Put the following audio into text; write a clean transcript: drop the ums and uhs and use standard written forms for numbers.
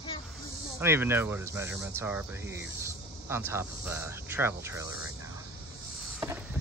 I don't even know what his measurements are, but he's on top of a travel trailer right now.